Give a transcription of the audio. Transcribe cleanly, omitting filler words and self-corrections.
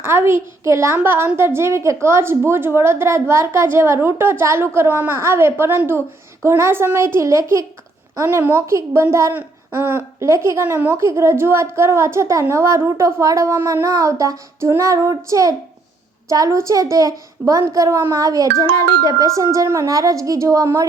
આવી કે લાંબા અંતર જેવી કે કચ્છ, ભુજ, વડોદરા, દ્વારકા જેવા રૂટો ચાલુ કરવામાં આવે, પરંતુ ઘણા સમયથી લેખિત અને મૌખિક રજૂઆત કરવા છતાં નવા રૂટો ફાળવવામાં ન આવતા જૂના રૂટ છે ચાલુ છે તે બંધ કરવામાં આવ્યા, જેના લીધે પેસેન્જરમાં નારાજગી જોવા મળી.